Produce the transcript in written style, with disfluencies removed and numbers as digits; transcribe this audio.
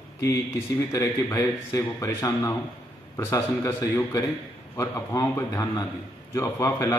कि किसी भी तरह के भय से वो परेशान ना हो, प्रशासन का सहयोग करें और अफवाहों पर ध्यान ना दें। जो अफवाह फैला।